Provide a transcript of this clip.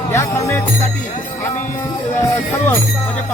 या करण्यासाठी आम्ही सर्व म्हणजे.